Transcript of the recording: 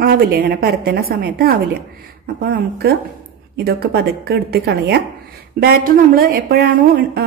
ആവില്ല, ഇങ്ങനെ പരത്തുന്ന സമയത്ത് ആവില്ല. അപ്പോൾ നമുക്ക് ഇതൊക്കെ പതുക്കെ എടുത്ത് കളയാം. ബാറ്റർ നമ്മൾ എപ്പോഴാണോ